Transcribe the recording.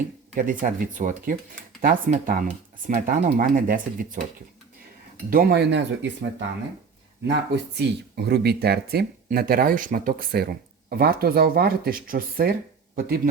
50% та сметану. Сметана у мене 10%. До майонезу і сметани на ось цій грубій терці натираю шматок сиру. Варто зауважити, що сир потрібно